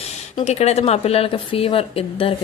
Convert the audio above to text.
ఇంక ఇక్కడైతే మా పిల్లలకి ఫీవర్ ఇద్దరికి.